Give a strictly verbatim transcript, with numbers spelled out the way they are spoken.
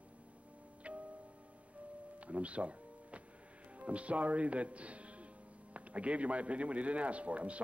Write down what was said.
And I'm sorry. I'm sorry that I gave you my opinion when you didn't ask for it. I'm sorry.